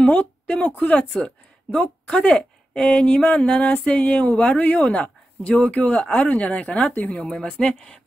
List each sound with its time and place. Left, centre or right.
0.0 s a woman's voice: left
7.6 s speech: centre